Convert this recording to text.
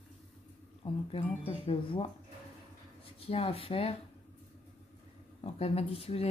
En espérant que je vois ce qu'il y a à faire. Donc elle m'a dit si vous avez